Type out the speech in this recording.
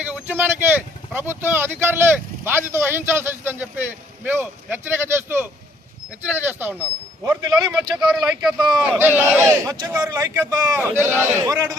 ఉద్యమానికి ప్రభుత్వం అధికారులే బాధ్యత వహించాల్సి వచ్చిందని చెప్పి మేము హెచ్చరిక చేస్తా ఉన్నాను. వర్ధిల్లాలి మత్స్యకారుల ఐక్యత, మత్స్యకారుల ఐక్యత. పోరాడు.